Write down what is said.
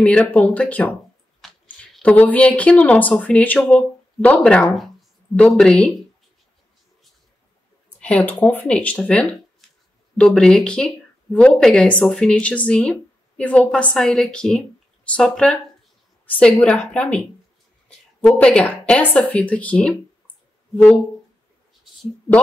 Primeira ponta aqui, ó. Então, vou vir aqui no nosso alfinete, eu vou dobrar, ó. Dobrei reto com o alfinete, tá vendo? Dobrei aqui, vou pegar esse alfinetezinho e vou passar ele aqui só pra segurar pra mim. Vou pegar essa fita aqui, vou